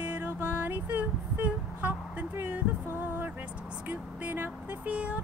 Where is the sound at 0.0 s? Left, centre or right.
Right.